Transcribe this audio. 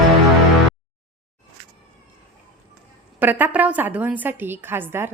प्रतापराव जाधवांसाठी खासदार.